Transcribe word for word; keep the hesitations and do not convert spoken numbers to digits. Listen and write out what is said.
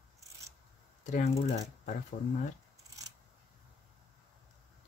triangular para formar.